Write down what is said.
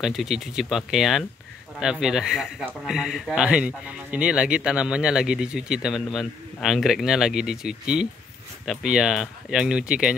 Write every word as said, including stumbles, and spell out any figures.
Bukan cuci-cuci pakaian, tapi nggak, nggak pernah mandi, guys. Ah, ini ini lagi tanamannya lagi dicuci teman-teman, anggreknya lagi dicuci, tapi ya yang nyuci kayaknya.